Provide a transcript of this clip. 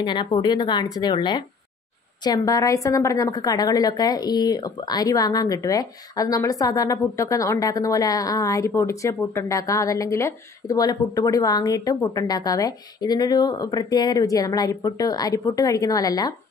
ഞാൻ ആ പൊടിയൊന്ന് കാണിച്ചതേ ഉള്ളേ. ചെമ്പാ റൈസ് എന്നും പറഞ്ഞ് നമുക്ക് കടകളിലൊക്കെ ഈ അരി വാങ്ങാൻ കിട്ടുവേ. അത് നമ്മൾ സാധാരണ പുട്ടൊക്കെ ഉണ്ടാക്കുന്ന പോലെ ആ അരി പൊടിച്ച് പുട്ടുണ്ടാക്കാം. അതല്ലെങ്കിൽ ഇതുപോലെ പുട്ടുപൊടി വാങ്ങിയിട്ടും പുട്ടുണ്ടാക്കാവേ. ഇതിനൊരു പ്രത്യേക രുചിയാണ്. നമ്മൾ അരിപ്പുട്ട് കഴിക്കുന്ന പോലല്ല.